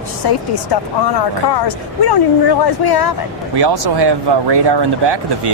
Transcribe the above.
Safety stuff on our cars, we don't even realize we have it. We also have radar in the back of the vehicle.